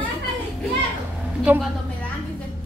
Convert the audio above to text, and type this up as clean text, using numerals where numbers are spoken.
Y cuando me dan, dice.